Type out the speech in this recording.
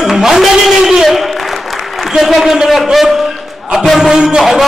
नुमाइंदगी नहीं दिए। जैसा कि मेरा दोस्त अब्दुल मोइन को।